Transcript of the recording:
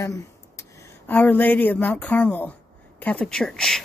Our Lady of Mount Carmel Catholic Church.